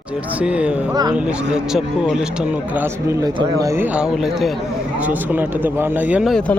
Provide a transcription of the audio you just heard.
Jersey HF Holstein cross బ్రీడ్లు అయితే ఉన్నాయి. ఆవులు అయితే చూసుకున్నట్టయితే బాగున్నాయి. ఎన్నో ఈతన?